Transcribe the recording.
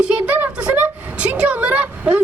Şehitler Haftası'nı çünkü onlara.